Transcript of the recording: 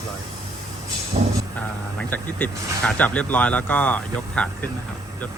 ร้อย หลังจากที่ติดขาจับเรียบร้อยแล้วก็ยกถาดขึ้นนะครับยก